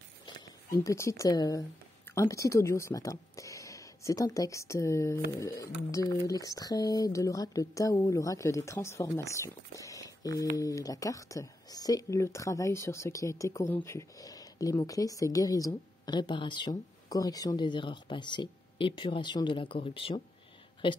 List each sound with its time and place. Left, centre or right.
0.2 s speech: centre